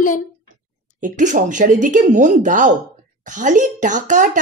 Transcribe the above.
একটু সংসারের দিকে মন দাও, খালি টাকা।